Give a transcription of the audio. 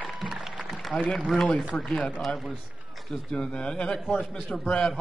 I didn't really forget. I was just doing that. And of course, Mr. Brad